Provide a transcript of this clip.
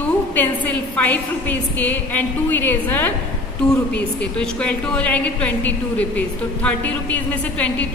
2 pencil 5 rupees के and 2 eraser 2 rupees के, तो इक्वल टू हो जाएंगे 22 रुपीज़। तो 30 रुपीज़ में से 22।